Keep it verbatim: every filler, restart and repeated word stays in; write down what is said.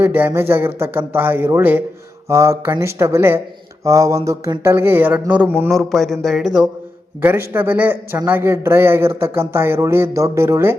Damage ಆಗಿರ್ತಕ್ಕಂತಹ ಈರುಳ್ಳಿ ಆ, ಕನಿಷ್ಠ ಬೆಲೆ ಆ, ಒಂದು ಕ್ವಿಂಟಲ್ಗೆ ಎರಡು ನೂರು ಮುನ್ನೂರು ರೂಪಾಯಿದಿಂದ ಹಿಡಿದು ಗರಿಷ್ಠ ಬೆಲೆ ಚೆನ್ನಾಗಿ ಡ್ರೈ ಆಗಿರ್ತಕ್ಕಂತಹ ಈರುಳ್ಳಿ, ದೊಡ್ಡ ಈರುಳ್ಳಿ.